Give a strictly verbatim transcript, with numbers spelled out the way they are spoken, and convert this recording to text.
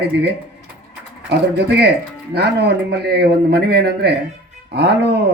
ಇದ್ದೀವಿ. ಅದ್ರ ಜೊತೆಗೆ ನಾನು ನಿಮ್ಮಲ್ಲಿ ಒಂದು ಮನವಿ ಏನಂದರೆ, ಹಾಲು.